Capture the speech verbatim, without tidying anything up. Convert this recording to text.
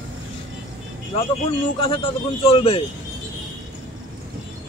যতক্ষণ মুখ আছে ততক্ষণ চলবে।